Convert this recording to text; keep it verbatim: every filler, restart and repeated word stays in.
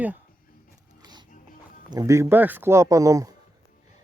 Біг-бег з клапаном.